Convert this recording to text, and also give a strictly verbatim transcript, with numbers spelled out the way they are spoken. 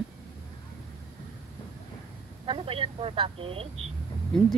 Ano ba yan for package? Hindi.